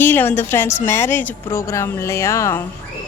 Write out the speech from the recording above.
கீழே வந்து friends marriage program இல்லையா?